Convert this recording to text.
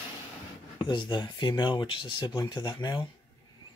This is the female, which is a sibling to that male.